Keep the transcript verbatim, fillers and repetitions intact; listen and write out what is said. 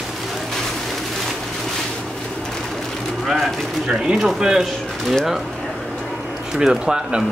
All right, I think these are angelfish. Yeah. Should be the platinum.